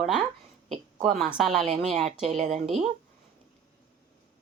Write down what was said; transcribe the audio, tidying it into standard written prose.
కూడా ఎక్కువ మసాలాలు ఏమీ యాడ్ చేయలేదండి.